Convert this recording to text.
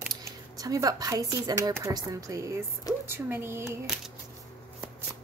Tell me about Pisces and their person, please. Ooh, too many.